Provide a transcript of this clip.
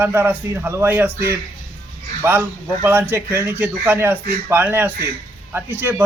दुकानदार असतील, हलवाई असतील, बाल गोपाळांचे खेळणीचे दुकाने असतील, पाळणे असतील, अतिशय.